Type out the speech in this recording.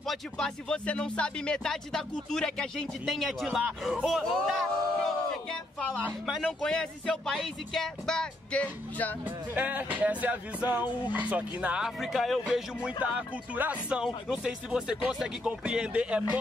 Pode pá, se você não sabe metade da cultura que a gente tem é de lá. Otário, você quer falar, mas não conhece seu país e quer vaguejar. É, essa é a visão. Só que na África eu vejo muita aculturação. Não sei se você consegue compreender, é.